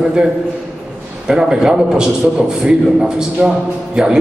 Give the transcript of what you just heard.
Ένα μεγάλο ποσοστό των φύλλων αφήσετε για λίγο.